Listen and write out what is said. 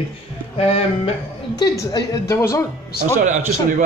There was. I'm sorry, I was just going to.